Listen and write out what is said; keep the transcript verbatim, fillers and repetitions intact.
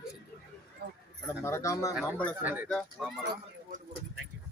Madam, மறக்காம மாம்பழ சின்னத்துக்கு.